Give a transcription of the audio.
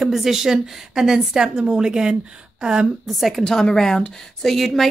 Position and then stamp them all again the second time around. So you'd make